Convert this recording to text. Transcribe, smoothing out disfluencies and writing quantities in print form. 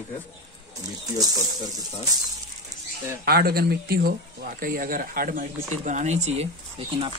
है मिट्टी और पत्थर के साथ। हार्ड अगर मिट्टी हो, वाकई अगर हार्ड मिट्टी बनाना ही चाहिए, लेकिन आप।